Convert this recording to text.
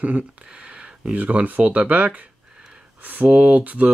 You just go ahead and fold that back. Fold the